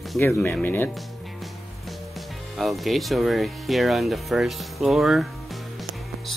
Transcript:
Give me a minute. Okay, so we're here on the first floor.